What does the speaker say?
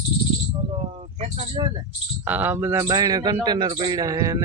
આ બધા બાયણે કન્ટેનર પડ્યા છે. અને.